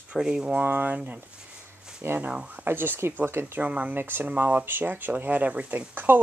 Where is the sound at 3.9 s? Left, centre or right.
Right.